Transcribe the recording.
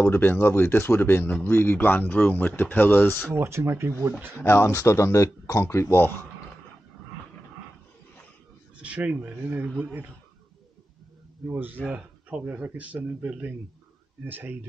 Would have been lovely. This would have been a really grand room with the pillars. Oh, it might be wood. I'm stood on the concrete wall. It's a shame, really. It was probably like a stunning building in its heyday.